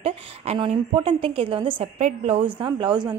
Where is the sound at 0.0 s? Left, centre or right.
Right.